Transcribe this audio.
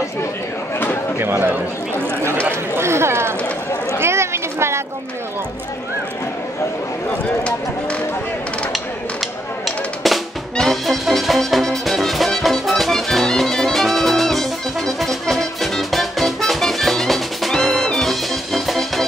Qué mala eres. Ella también es mala conmigo.